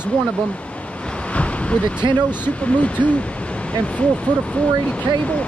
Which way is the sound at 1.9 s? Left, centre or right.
Left.